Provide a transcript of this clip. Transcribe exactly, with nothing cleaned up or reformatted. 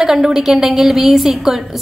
കണ്ടുപിടിക്കേണ്ടെങ്കിൽ V is equal.